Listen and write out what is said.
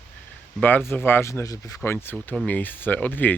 Bardzo ważne, żeby w końcu to miejsce odwiedzić.